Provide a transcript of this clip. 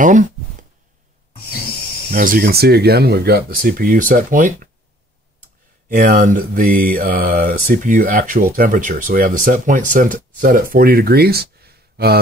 Down. As you can see, again, we've got the CPU set point and the CPU actual temperature. So we have the set point set at 40 degrees.